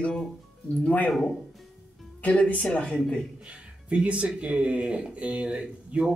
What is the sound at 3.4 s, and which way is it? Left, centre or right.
Speech, right.